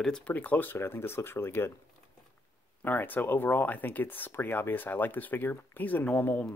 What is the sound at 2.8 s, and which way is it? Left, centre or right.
Speech, left.